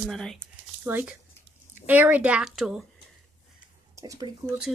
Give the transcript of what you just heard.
That I like. Aerodactyl. That's pretty cool too.